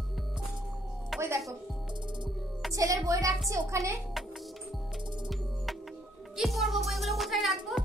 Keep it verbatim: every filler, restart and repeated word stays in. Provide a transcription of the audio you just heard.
ওই দেখো ছেলের বই রাখছি ওখানে। কি করবো, বইগুলো কোথায় রাখবো?